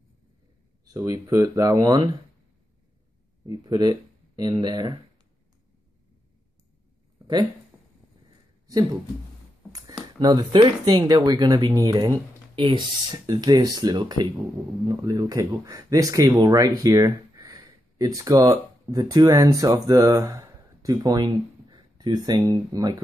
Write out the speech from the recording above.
So we put that one, we put it in there. Okay, simple. Now the third thing that we're gonna be needing is this little cable, not little cable, this cable right here. It's got the two ends of the 2.2 thing micro.